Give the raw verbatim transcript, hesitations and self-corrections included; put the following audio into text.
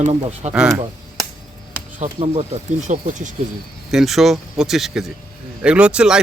নম্বর সাত হ্যাঁ। নম্বর সাত নম্বরটা তিনশো পঁচিশ কেজি। তিনশো পঁচিশ কেজি। এগুলো হচ্ছে লাইফ।